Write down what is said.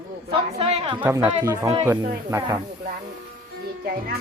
ส้มเชยค่ะ ที่ทำหน้าที่ของเพิ่นนะครับ ลูกหลานดีใจนำ